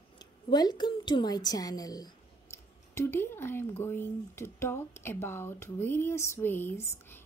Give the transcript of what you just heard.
Welcome to my channel. Today I am going to talk about various ways